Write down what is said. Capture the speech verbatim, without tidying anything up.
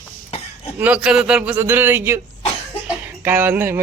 નો ખાધું તરબૂચ અધૂરું રહી ગયું. કાંઈ વાંધો નહીં.